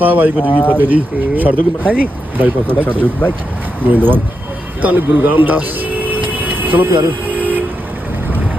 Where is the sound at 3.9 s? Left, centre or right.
Right.